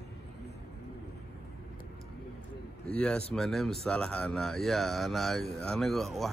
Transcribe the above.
Yes, my name is Salah and yeah, and aniga.